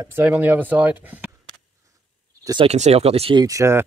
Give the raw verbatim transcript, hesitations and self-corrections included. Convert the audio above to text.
Same on the other side. Just so you can see, I've got this huge uh,